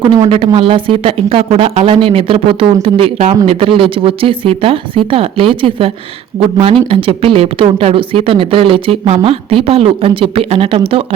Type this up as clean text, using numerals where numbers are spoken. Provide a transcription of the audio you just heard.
ఉండటం వల్ల సీత ఇంకా కూడా అలానే నిద్రపోతూ ఉంటుంది. రామ్ నిద్ర లేచి వచ్చి సీత సీత లేచి గుడ్ మార్నింగ్ అని చెప్పి లేపుతూ ఉంటాడు. సీత నిద్ర లేచి మామ దీపాలు అని చెప్పి అనటంతో.